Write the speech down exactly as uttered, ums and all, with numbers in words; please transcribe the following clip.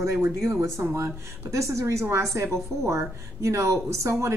They were dealing with someone. But this is the reason why I said before, you know, someone